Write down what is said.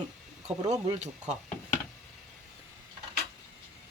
컵으로 물 2컵.